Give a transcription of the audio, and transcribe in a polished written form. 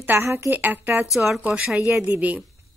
তাহাকে একটা চড় কষাইয়া দিবে।